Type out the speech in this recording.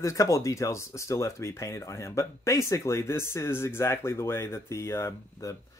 There's a couple of details still left to be painted on him, but basically this is exactly the way that the